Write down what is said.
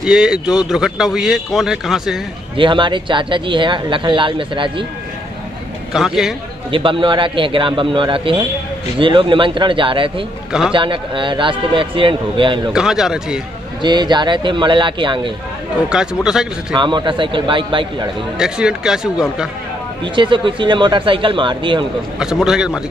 ये जो दुर्घटना हुई है कौन है, कहाँ से है? ये हमारे चाचा जी हैं लखनलाल मिश्रा जी। कहाँ के हैं? ये बमनौरा के हैं, ग्राम बमनौरा के हैं। ये लोग निमंत्रण जा रहे थे। कहाँ? अचानक रास्ते में एक्सीडेंट हो गया इन लोगों। कहाँ जा रहे थे ये? जा रहे थे मड़ला के आगे। तो कहाँ से, मोटरसाइकिल से थे? हाँ, मोटरसाइकिल बाइक लड़ गई। एक्सीडेंट कैसे हुआ उनका? पीछे से किसी ने मोटरसाइकिल मार दी है उनको। अच्छा, मोटरसाइकिल मार दी।